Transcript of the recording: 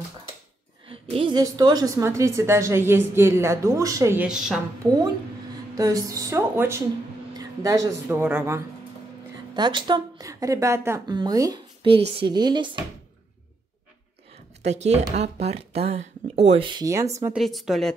И здесь тоже, смотрите, даже есть гель для душа, есть шампунь. То есть все очень даже здорово. Так что, ребята, мы переселились в такие апартаменты. Ой, фен, смотрите, туалет.